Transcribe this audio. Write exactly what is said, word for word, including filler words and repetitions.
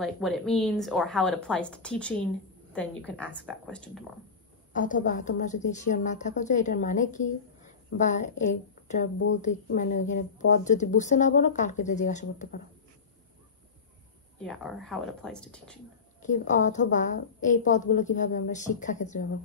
Like what it means or how it applies to teaching, then you can ask that question tomorrow. অথবা তোমরা যদি sure না থাকো যে এটার মানে কি বা এটা বলতে মানে ওখানে পদ যদি বুঝতে না পারো, কালকে যে জিজ্ঞাসা করতে পারো। Yeah, or how it applies to teaching. কি অথবা এই পদগুলো কিভাবে আমরা শিক্ষাক্ষেত্রে ব্যবহার।